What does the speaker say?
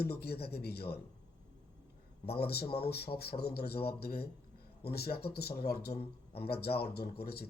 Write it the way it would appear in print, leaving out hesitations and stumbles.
লুকিয়ে থাকে বিজয়। বাংলাদেশের মানুষ সব ষড়যন্ত্রের জবাব দেবে। 1971 সালের অর্জন, আমরা যা অর্জন করেছি।